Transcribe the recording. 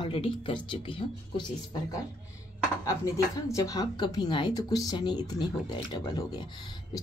Already कर चुकी हूँ। कुछ इस प्रकार आपने देखा, जब हाफ कप भिंगाए तो कुछ चने इतने हो गए, डबल हो गया। तो।